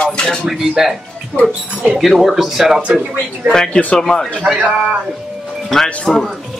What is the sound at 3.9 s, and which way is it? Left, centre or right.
Speech, centre.